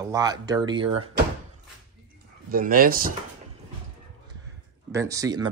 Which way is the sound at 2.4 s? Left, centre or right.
Right.